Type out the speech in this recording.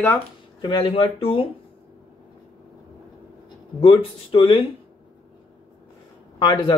तो मैं लिखूंगा to goods stolen 8,000।